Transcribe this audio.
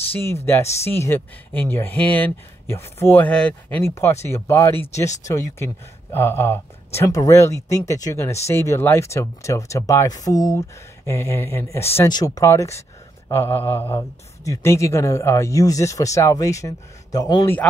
Receive that CHIP in your hand, your forehead, any parts of your body, just so you can temporarily think that you're going to save your life to buy food and essential products. You think you're going to use this for salvation? The only